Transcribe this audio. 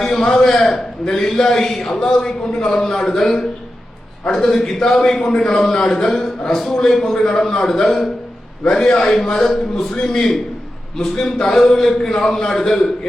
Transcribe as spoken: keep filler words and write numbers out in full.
அதிகமாக இந்த லில்லாஹி அல்லாஹ்வை கொண்டு நலம் நாடுதல், அடுத்தது கிதாபை கொண்டு நலம் நாடுதல், ரசூலை கொண்டு நலம் நாடுதல், வலியாய் மதத் முஸ்லிமீன் முஸ்லிம் தலைவர்களுக்கு நலம் நாடுதல்.